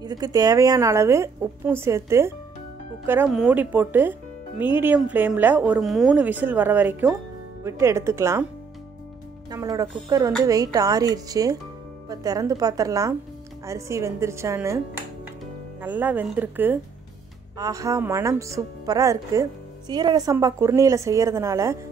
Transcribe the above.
இதுக்கு தேவையான அளவு உப்பும் சேர்த்து குக்கரை மூடி போட்டு மீடியம் ஃப்ளேமில் ஒரு 3 விசில் வர வரைக்கும் விட்டு எடுத்துக்கலாம். நம்மளோட குக்கர் வந்து வெயிட் ஆறிடுச்சு. இப்போ திறந்து பார்த்துடலாம் அரிசி வெந்துருச்சான்னு. நல்லா வெந்திருக்கு. ஆஹா, மனம் சூப்பராக இருக்குது. சீரக சம்பா குருணையில் செய்கிறதுனால